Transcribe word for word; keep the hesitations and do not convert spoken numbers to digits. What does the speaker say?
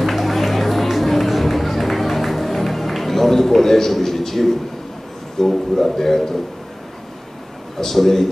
Em nome do Colégio Objetivo, dou por aberta a solenidade.